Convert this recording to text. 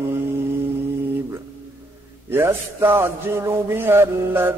يَسْتَعْجِلُ بِهَا.